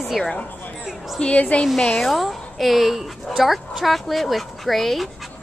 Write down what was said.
Zero. He is a male, a dark chocolate with gray.